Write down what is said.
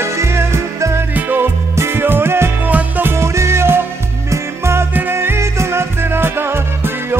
Sienta herido, lloré cuando murió mi madre idolatrada.